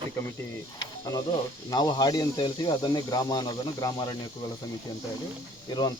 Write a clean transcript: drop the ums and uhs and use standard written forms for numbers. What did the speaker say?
Committee ಅನ್ನೋದು ನಾವು ಹಾಡಿ ಅಂತ ಹೇಳ್ತೀವಿ, ಅದನ್ನೇ ಗ್ರಾಮ ಅನ್ನೋದನ್ನು ಗ್ರಾಮ ಅರಣ್ಯ ಹಕ್ಕುಗಳ ಸಮಿತಿ ಅಂತ ಹೇಳಿ ಇರುವಂಥ.